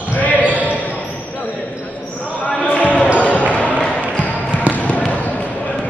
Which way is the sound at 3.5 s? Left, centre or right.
Left.